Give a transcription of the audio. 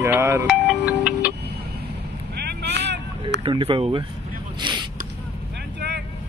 यार 25 हो गए।